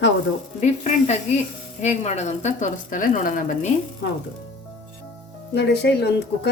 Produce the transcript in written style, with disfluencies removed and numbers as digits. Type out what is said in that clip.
ಹೌದು. ಡಿಫ್ರೆಂಟ್ ಆಗಿ ಹೇಗೆ ಮಾಡೋದು ಅಂತ ತೋರಿಸ್ತಾಳೆ, ನೋಡೋಣ ಬನ್ನಿ. ಹೌದು, ನೋಡಿ, ಇಲ್ಲೊಂದು ಕುಕ್ಕರ್.